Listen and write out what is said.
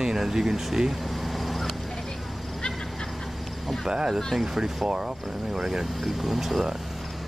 As you can see. Not bad, the thing's pretty far up, and I think I get a good glimpse of that.